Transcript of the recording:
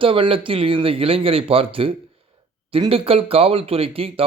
வெள்ளத்தில் இருந்த இளைஞரை பார்த்து திண்டுக்கல் காவல்துறைக்கு.